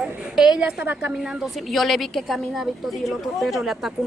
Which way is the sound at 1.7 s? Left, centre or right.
Centre.